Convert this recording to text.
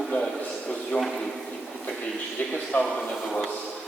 Відмовляєтеся про зйомки і таке інше. Яке ставлення до вас?